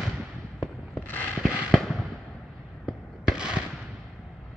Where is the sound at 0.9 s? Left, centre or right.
Left.